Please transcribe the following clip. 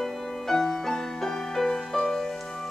(no speech)